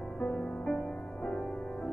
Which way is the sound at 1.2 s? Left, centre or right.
Centre.